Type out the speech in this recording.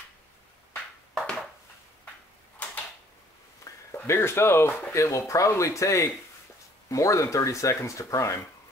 Bigger stove, it will probably take more than 30 seconds to prime.